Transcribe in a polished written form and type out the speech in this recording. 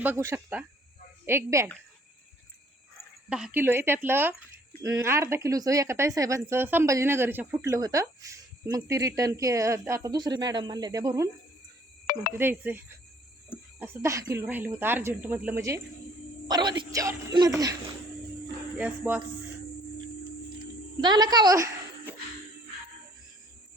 बघू शकता, एक बॅग 10 किलो आहे. त्यातलं अर्धा किलोचं एका ताईसाहेबांचं संभाजीनगरच्या फुटलं होतं. मग ते रिटर्न आता दुसरे मॅडम म्हणल्या द्या भरून, मग ते द्यायचं. असं 10 किलो राहिलं होतं अर्जंटमधलं, म्हणजे परवा दिवशीच्या मधलं. यस बॉस, झालं का व?